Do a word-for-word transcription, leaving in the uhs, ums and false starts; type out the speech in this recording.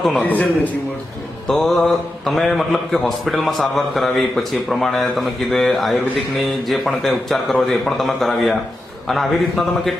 નહોતું. રિઝલ્ટ નથી મળતું. તો તમે મતલબ કે હોસ્પિટલમાં સારવાર કરાવી, પછી એ પ્રમાણે તમે કીધું એ આયુર્વેદિકની જે પણ કંઈ ઉપચાર કરવા જોઈએ એ પણ તમે કરાવ્યા અને આવી રીતના તમે કેટલા